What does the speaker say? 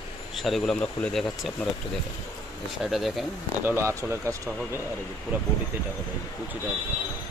শাড়িগুলো আমরা খুলে দেখাচ্ছি, আপনারা একটু দেখেন। এই শাড়িটা দেখেন, এটা হলো আঁচলের কাজটা হবে, আর এই যে পুরো বডিতে এটা হবে, এই যে কুচিটা।